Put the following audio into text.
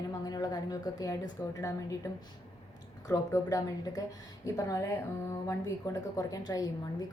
അങ്ങനെയുള്ള കാര്യങ്ങൾക്കൊക്കെ ആയിട്ട് സ്കേർട്ട് ഇടാൻ വേണ്ടിയിട്ടും ക്രോപ്പ് ടോപ്പ് ഇടാൻ വേണ്ടിയിട്ടൊക്കെ ഈ പറഞ്ഞ പോലെ 1 വീക്ക് കൊണ്ടൊക്കെ കുറയ്ക്കാൻ ട്രൈ ചെയ്യും. 1 വീക്ക്.